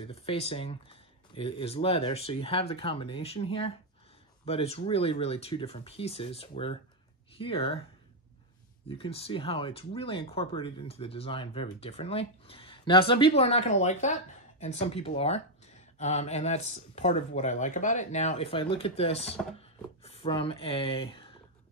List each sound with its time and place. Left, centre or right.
0.1 s speech: centre
8.8 s speech: centre